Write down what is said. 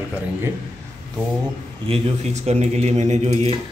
करेंगे। तो ये जो फिक्स करने के लिए मैंने जो ये